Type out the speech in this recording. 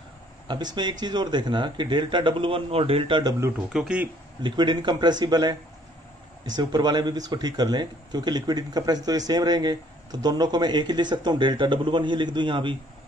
अब इसमें एक चीज और देखना कि डेल्टा W1 और डेल्टा W2, क्योंकि लिक्विड इनकम्प्रेसिबल है, इसे ऊपर वाले में भी इसको ठीक कर लें, क्योंकि लिक्विड इनकम्प्रेसिबल तो ये सेम रहेंगे, तो दोनों को मैं एक ही लिख सकता हूँ, डेल्टा W1 ही लिख दूं यहाँ भी।